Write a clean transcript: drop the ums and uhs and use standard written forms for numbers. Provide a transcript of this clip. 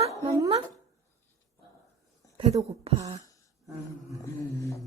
맘마? 배도 고파.